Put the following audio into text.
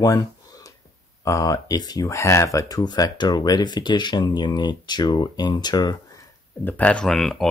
One, if you have a two-factor verification, you need to enter the pattern.